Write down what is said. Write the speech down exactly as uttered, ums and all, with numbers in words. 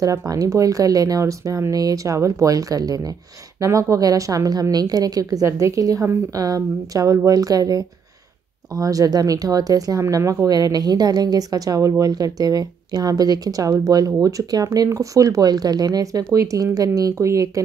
तरह पानी बॉईल कर लेना है और उसमें हमने ये चावल बॉईल कर लेना है। नमक वगैरह शामिल हम नहीं करें क्योंकि ज़र्दे के लिए हम चावल बॉईल कर रहे हैं और ज़र्दा मीठा होता है, इसलिए हम नमक वगैरह नहीं डालेंगे इसका चावल बॉईल करते हुए। यहाँ पे देखें चावल बॉईल हो चुके हैं। आपने इनको फुल बॉईल कर लेना है, इसमें कोई तीन करनी कोई एक करनी।